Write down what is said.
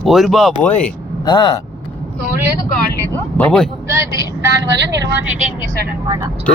ఓరి బాబోయ్. సోల్ లేదు, గాడ్ లేదు. బాబోయ్. బుద్ధ దాని వల్ల నిర్వాణ అటైన్ చేశాడు అనమాట.